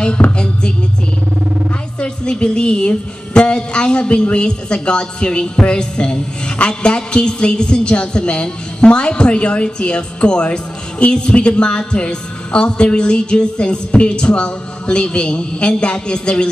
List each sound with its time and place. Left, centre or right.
0.4 s music: left
2.0 s a woman's voice: left